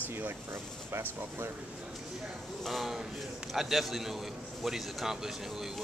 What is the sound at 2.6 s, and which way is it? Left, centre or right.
Speech, centre.